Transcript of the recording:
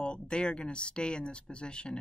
They are going to stay in this position.